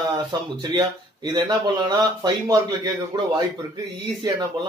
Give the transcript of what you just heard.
Some, சரியா? இதை என்ன பண்ணலாம்னா 5 மார்க்ல கேட்க கூட வாய்ப்பு இருக்கு. ஈஸியா என்ன பண்ணலாம்?